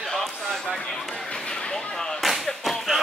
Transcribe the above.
Offside back.